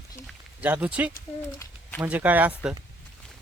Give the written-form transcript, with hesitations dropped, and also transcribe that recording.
जादूची म्हणजे काय असतं?